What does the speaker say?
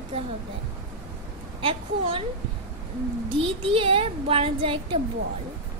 হবে। এখন ডি দিয়ে বানা যায় একটা বল।